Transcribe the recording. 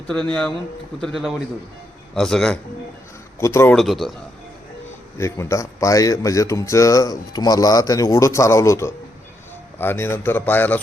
कुत्र्याने येऊन कुत्रं त्याला ओढीत होतं. असं काय, कुत्रा ओढत होतं. एक मिनिट हा. पाय म्हणजे तुमचं, तुम्हाला त्यांनी ओढत चालवलं होतं आणि नंतर पायाला.